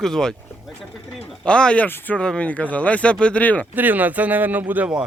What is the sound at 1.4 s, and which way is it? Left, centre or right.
Speech, centre.